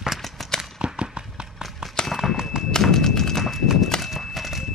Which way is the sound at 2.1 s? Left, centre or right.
Centre.